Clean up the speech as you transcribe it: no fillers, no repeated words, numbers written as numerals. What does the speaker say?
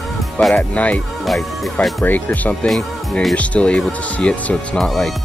But at night, like if I brake or something, you know, you're still able to see it, so it's not like